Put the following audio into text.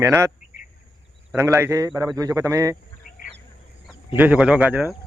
મહેનત રંગ લાવી છે, બરાબર. જોઈ શકો તમે, જોઈ શકો છો ગાજર.